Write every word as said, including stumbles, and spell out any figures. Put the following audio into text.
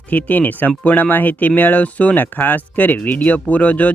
સ્થિતિની સંપૂર્ણ માહિતી મેળવશું ને ખાસ કરી વિડીયો પૂરો જોજો.